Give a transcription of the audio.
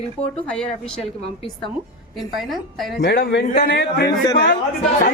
Report higher అఫీషియల్కి పంపిస్తాము. దీనిపైన తగిన మేడం, వెంటనే ప్రిన్సిపాల్.